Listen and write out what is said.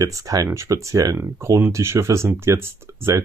Jetzt keinen speziellen Grund. Die Schiffe sind jetzt